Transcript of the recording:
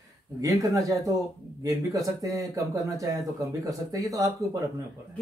Gain करना चाहे तो गेन भी कर सकते हैं, कम करना चाहें तो कम भी कर सकते हैं, ये तो आपके ऊपर अपने ऊपर है।